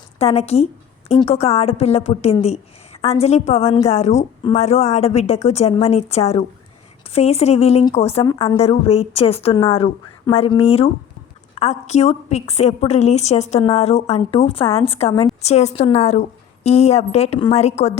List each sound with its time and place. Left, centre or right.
0.2 s a woman's voice: left